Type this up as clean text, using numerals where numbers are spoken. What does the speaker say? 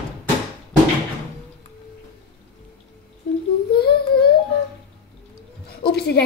Oopsie.